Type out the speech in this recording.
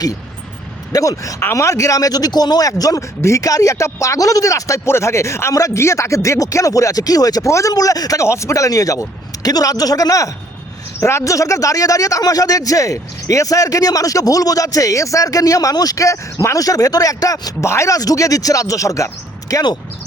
কি? দেখুন, আমার গ্রামে যদি কোনো একজন ভিখারি, একটা পাগলও যদি রাস্তায় পড়ে থাকে, আমরা গিয়ে তাকে দেখবো কেন পড়ে আছে, কি হয়েছে, প্রয়োজন পড়লে তাকে হসপিটালে নিয়ে যাব। কিন্তু রাজ্য সরকার না, রাজ্য সরকার দাঁড়িয়ে দাঁড়িয়ে তামাশা দেখছে। এসআইআরকে নিয়ে মানুষকে ভুল বোঝাচ্ছে, এসআইআরকে নিয়ে মানুষের ভেতরে একটা ভাইরাস ঢুকিয়ে দিচ্ছে রাজ্য সরকার। কেন?